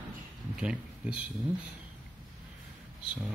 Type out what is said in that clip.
Okay, this is, so.